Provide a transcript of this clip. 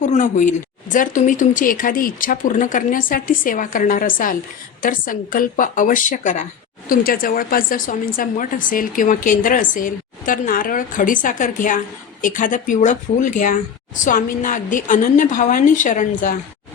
पूर्ण होईल. जर तुम्ही तुमची एखादी इच्छा पूर्ण करण्यासाठी सेवा करणार असाल तर संकल्प अवश्य करा. तुमच्या जवळपास जर स्वामींचा मठ असेल किंवा केंद्र असेल तर नारळ, खडीसाखर घ्या, एखादं पिवळं फूल घ्या. स्वामींना अगदी अनन्य भावाने शरण जा.